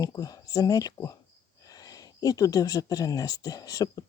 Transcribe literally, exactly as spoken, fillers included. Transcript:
Земельку і туди вже перенести, щоб.